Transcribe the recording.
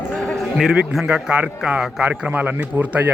నిర్విఘ్నంగా కార్యక్రమాలన్నీ పూర్తయ్యాయి.